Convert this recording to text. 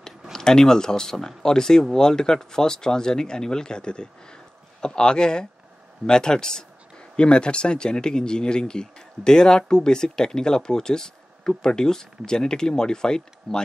Animal था उस समय, और इसे वर्ल्ड का first transgenic animal कहते थे। अब आगे है मेथड्स। ये मेथड्स हैं जेनेटिक इंजीनियरिंग की। There are two basic technical approaches to produce genetically modified.